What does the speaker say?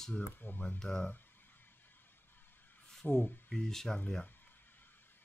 是我们的负 b 向量。